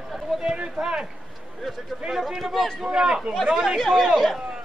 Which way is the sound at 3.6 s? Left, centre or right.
Centre.